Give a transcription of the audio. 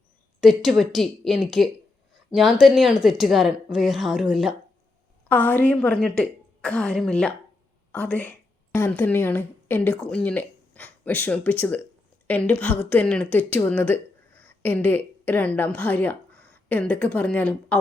തെറ്റുപറ്റി എനിക്ക്. ഞാൻ തന്നെയാണ് തെറ്റുകാരൻ, വേറെ ആരുമല്ല. ആരെയും പറഞ്ഞിട്ട് കാര്യമില്ല. അതെ, ഞാൻ തന്നെയാണ് എൻ്റെ കുഞ്ഞിനെ വിഷമിപ്പിച്ചത്. എൻ്റെ ഭാഗത്ത് തന്നെയാണ് തെറ്റ് വന്നത്. എൻ്റെ രണ്ടാം ഭാര്യ എന്തൊക്കെ പറഞ്ഞാലും.